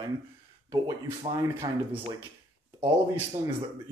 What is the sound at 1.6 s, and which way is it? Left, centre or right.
Speech, centre.